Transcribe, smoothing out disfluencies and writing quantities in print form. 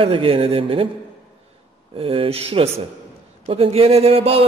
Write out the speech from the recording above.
Nerede GND'm benim? Şurası. Bakın GND'me bağladım.